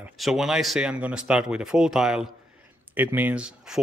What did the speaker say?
So when I say I'm going to start with a full tile, it means full.